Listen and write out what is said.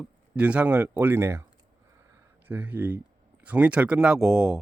연상을 올리네요. 이 송이철 끝나고.